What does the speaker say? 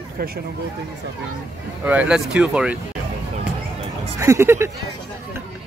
Questionable things are being. Alright, let's queue for it.